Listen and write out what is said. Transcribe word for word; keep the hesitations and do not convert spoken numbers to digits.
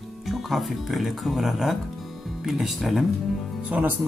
Çok hafif böyle kıvırarak birleştirelim. Sonrasında